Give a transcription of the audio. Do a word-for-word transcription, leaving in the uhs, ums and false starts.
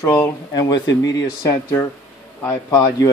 And with the Media Center iPod U.